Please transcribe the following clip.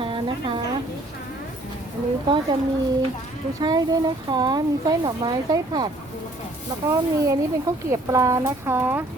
นะคะ อันนี้ก็จะมีกุ้ยช่ายด้วยนะคะ มีไส้หน่อไม้ไส้ผัก แล้วก็มีอันนี้เป็นข้าวเกรียบปลานะคะ